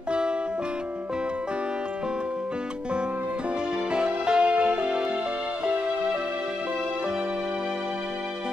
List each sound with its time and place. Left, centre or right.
3.9 s music: right